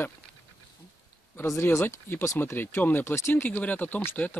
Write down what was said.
Разрезать и посмотреть. Темные пластинки говорят о том, что это